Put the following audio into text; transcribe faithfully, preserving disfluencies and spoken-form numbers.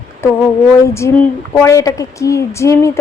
তো ওই জিম করে, এটাকে কি জিমই।